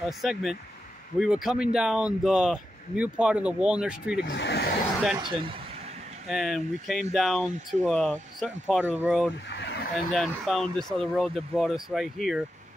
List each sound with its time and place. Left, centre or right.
0.2 s speech: centre
4.2 s speech: left
5.2 s a sound: centre
6.2 s speech: centre
9.5 s a sound: left
10.1 s speech: centre